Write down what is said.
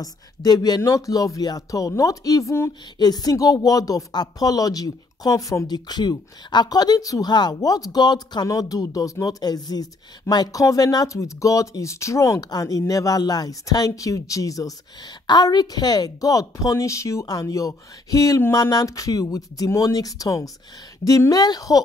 They were not lovely at all. Not even a single word of apology come from the crew. According to her, what God cannot do does not exist. My covenant with God is strong and it never lies. Thank you, Jesus. Arik Air, God punish you and your ill-mannered crew with demonic tongues. The male